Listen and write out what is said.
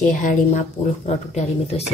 CH50 produk dari Mitochiba.